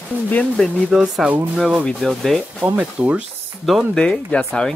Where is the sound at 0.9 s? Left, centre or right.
Centre.